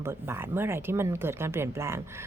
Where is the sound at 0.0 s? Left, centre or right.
Centre.